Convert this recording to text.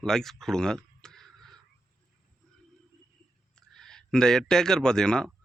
Likes கொடுங்க. இந்த 8 acre பார்த்தீங்கன்னா